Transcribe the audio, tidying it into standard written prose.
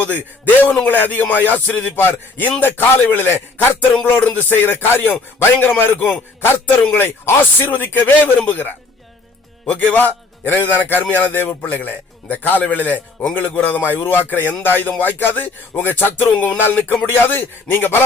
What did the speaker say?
தேவன் உங்களை அதிகமாய் ஆசீர்வதிப்பார். இந்த காலை வேளையில கர்த்தர் உங்களோடு இருந்து செய்கிற காரியம் பயங்கரமா இருக்கும். கர்த்தர் உங்களை ஆசீர்வதிக்கவே விரும்புகிறார். ஓகேவா? எனவேதான கருமையான தேவ பிள்ளைகளே, இந்த காலை வேளையில உங்களுக்கு விரோதமாய் உருவாக்குற எந்த ஆயுதம் வாய்க்காது. உங்க சத்துரு உங்க முன்னால் நிற்க முடியாது. நீங்க பல.